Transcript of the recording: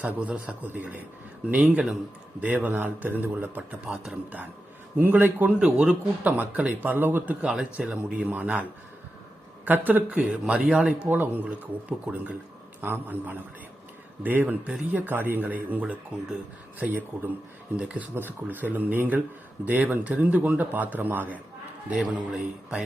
சகோதர சகோதரிகளே, நீங்களும் தேவனால் தெரிந்து கொள்ளப்பட்ட பாத்திரம்தான். உங்களை கொண்டு ஒரு கூட்ட மக்களை பரலோகத்துக்கு அழைத்து செல்ல முடியுமானால் கர்த்தருக்கு மரியாளை போல உங்களுக்கு ஒப்புக் கொடுங்கள். ஆம் அன்பானவர்களே, தேவன் பெரிய காரியங்களை உங்களுக்கு கொண்டு செய்யக்கூடும். இந்த கிறிஸ்துமஸுக்குள் செல்லும் நீங்கள் தேவன் தெரிந்து கொண்ட பாத்திரமாக தேவன் உங்களை பயன்.